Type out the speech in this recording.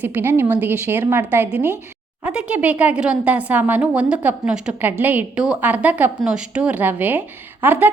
ರೆಸಿಪಿನ ನಿಮ್ಮೊಂದಿಗೆ ಶೇರ್ ಮಾಡ್ತಾ ಇದ್ದೀನಿ. ಅದಕ್ಕೆ ಬೇಕಾಗಿರುವಂತಹ ಸಾಮಾನು 1 ಕಪ್ನಷ್ಟು ಕಡಲೆ ಹಿಟ್ಟು, ಅರ್ಧ ಕಪ್ನಷ್ಟು ರವೆ, ಅರ್ಧ.